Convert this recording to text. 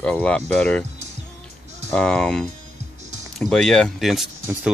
A lot better. But yeah, the installation.